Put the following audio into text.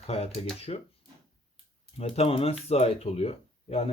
Hayata geçiyor. Ve tamamen size ait oluyor. Yani.